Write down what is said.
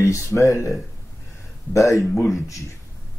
Ismaël by Mouloudji.